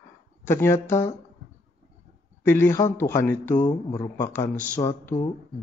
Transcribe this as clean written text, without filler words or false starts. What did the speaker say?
Ternyata pilihan Tuhan itu merupakan suatu